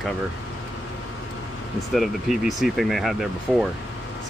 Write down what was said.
Cover instead of the PVC thing they had there before.